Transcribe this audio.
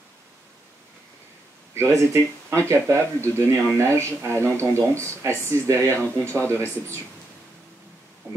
J'aurais été incapable de donner un âge à l'intendante assise derrière un comptoir de réception. En